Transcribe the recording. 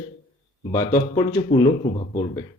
বা তাৎপর্যপূর্ণ প্রভাব পড়বে।